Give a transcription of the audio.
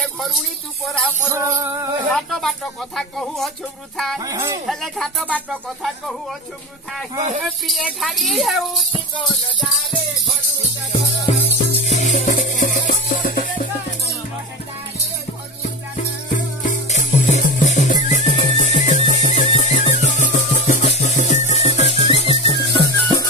ଘରୁଣୀ ତୁ ପରା ମୋର। ଘାଟ ବାଟ କଥା କହୁଅଛୁ ବୃଥା, ହେଲେ ଘାଟ ବାଟ କଥା କହୁଅଛୁ ବୃଥା। ପ୍ରିୟ ଘାରି ହେଉଛି କଲ ଯାରେ ଘରୁ।